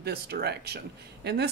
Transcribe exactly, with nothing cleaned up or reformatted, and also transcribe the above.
This direction. In this